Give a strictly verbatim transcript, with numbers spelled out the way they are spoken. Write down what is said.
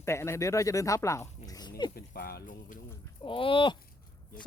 แตะนะเดี๋ยวเราจะเดินเท้าเปล่า นี่ตรงนี้ก็เป็นป่าลงไปนู่น โอ้